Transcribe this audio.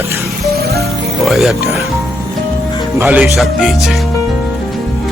ওয়েদারটা ভালোই সাথ দিয়েছে।